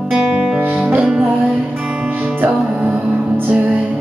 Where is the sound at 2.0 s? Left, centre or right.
Right.